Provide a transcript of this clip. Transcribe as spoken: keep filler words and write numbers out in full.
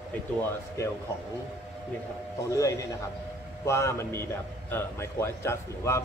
ไอตัวสเกลของเนี่ยครับตัวเลื่อยเนี่ยนะครับ ว่ามันมีแบบเอ่อ micro adjust หรือว่า